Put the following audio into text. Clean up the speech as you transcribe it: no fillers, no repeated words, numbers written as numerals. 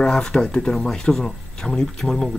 After って言ったら、まあ一つの決まり文句。